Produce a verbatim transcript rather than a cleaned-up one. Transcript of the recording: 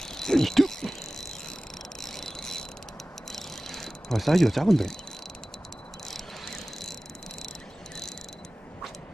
아, 사이즈가 작은데?